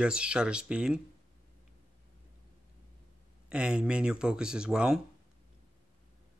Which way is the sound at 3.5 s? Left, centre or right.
Centre.